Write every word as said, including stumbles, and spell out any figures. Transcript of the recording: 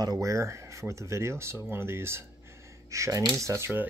Not aware for with the video, so one of these shinies, that's where that